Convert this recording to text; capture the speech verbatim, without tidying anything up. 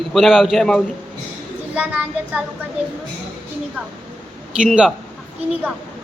कोण्या गावचे आहे माऊली? जिल्हा नांदेड, तालुका देगलूर, किनीगाव. किनगाव. किनीगाव.